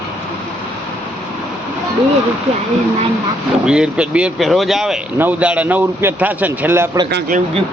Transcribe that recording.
2 રૂપિયા. 2 રૂપિયા, 2 રૂપિયા રોજ આવે. 9 દાડા 9 રૂપિયા થશે ને છેલ્લે આપણે કાંઈક એવું ગિફ્ટ.